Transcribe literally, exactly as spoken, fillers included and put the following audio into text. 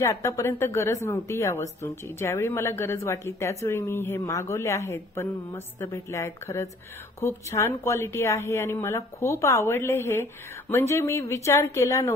आतापर्यंत गरज नव्हती या वस्तूंची. ज्यावेळी मला गरज वाटली त्याचवेळी मी हे मागवले आहेत, पण मस्त भेटले आहेत. खरंच खूप छान क्वालिटी आहे आणि मला खूप आवडले हे. म्हणजे मी विचार केला नव्हता.